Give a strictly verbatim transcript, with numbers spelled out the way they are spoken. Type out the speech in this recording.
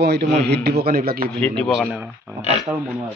এইটো মই হিট দিবৰ কাৰণে এইবিলাক। হিট দিবৰ কাৰণে। পাঁচটা ৰুম বনোৱা আছে।